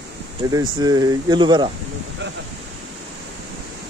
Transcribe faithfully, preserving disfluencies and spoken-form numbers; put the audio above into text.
এটা হচ্ছে এলোভেরা।